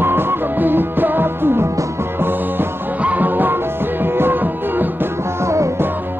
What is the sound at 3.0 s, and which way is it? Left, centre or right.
Music, right.